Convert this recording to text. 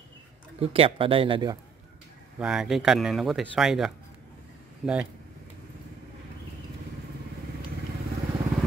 Cứ kẹp vào đây là được. Và cái cần này nó có thể xoay được. Đây.